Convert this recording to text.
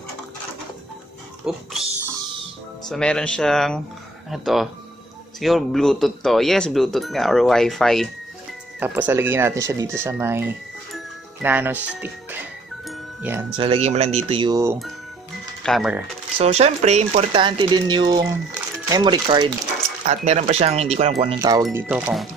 Oops. So, meron siyang, ano to? Siguro Bluetooth to. Yes, Bluetooth nga or Wi-Fi. Tapos, lalagay natin siya dito sa may nano stick. Yan. So, lagay mo lang dito yung camera. So, syempre, importante din yung memory card. At meron pa siyang, hindi ko alam kung anong tawag dito. Kung